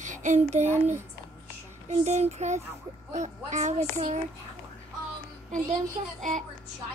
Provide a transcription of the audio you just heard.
And then press avatar, and then press X.